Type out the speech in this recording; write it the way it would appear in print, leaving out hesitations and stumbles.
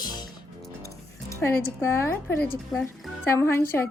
Paracıklar, paracıklar. Sen bu hangi şarkı?